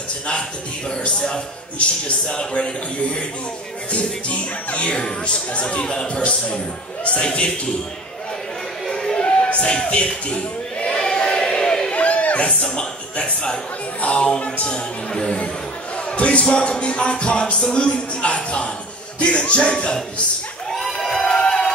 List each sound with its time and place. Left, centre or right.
0.3 s a man's voice: left
3.9 s music: left
4.9 s a man's voice: left
8.8 s a sound: centre
9.2 s crowd: left
10.9 s a sound: centre
11.9 s a sound: left
12.6 s a man's voice: left
20.7 s crowd: centre
21.2 s music: left